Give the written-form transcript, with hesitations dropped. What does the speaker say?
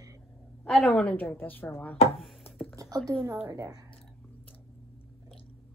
I don't want to drink this for a while. I'll do another dare.